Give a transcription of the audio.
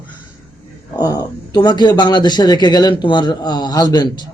তোমাকে বাংলাদেশে রেখে গেলেন তোমার হাজবেন্ড।